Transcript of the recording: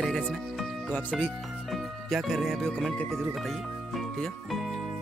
रहेगा इसमें। तो आप सभी क्या कर रहे हैं अभी वो कमेंट करके ज़रूर बताइए, ठीक है।